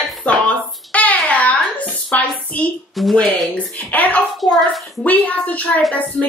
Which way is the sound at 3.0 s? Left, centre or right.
Centre.